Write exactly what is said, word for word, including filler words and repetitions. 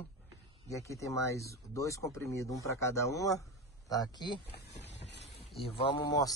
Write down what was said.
E aqui tem mais dois comprimidos, um para cada uma. Tá aqui. E vamos mostrar.